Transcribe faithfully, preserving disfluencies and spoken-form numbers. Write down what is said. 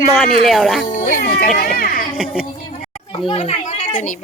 บ่นี่แล้วล่ะ โอ้ยหมูจัง นี่ ตัวนี้